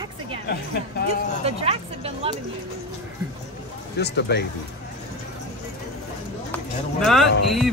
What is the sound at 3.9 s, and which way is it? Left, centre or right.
Speech, left.